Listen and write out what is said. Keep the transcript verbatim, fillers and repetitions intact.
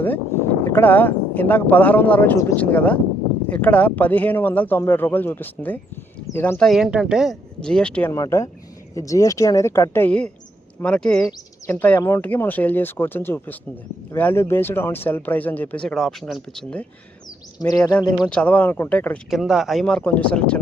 ఇక్కడ ఇందాక పదహారు వందల అరవై చూపించింది కదా, ఇక్కడ పదిహేను వందల తొంభై ఏడు రూపాయలు చూపిస్తుంది. ఇదంతా ఏంటంటే జిఎస్టీ అనమాట. ఈ జిఎస్టీ అనేది కట్ అయ్యి మనకి ఇంత అమౌంట్కి మనం సేల్ చేసుకోవచ్చు అని చూపిస్తుంది. Value based on sell price అని చెప్పేసి ఇక్కడ ఆప్షన్ కనిపించింది. మీరు ఏదైనా దీని గురించి చదవాలనుకుంటే ఇక్కడ కింద I mark కొంచెం చూసారు. చిన్న.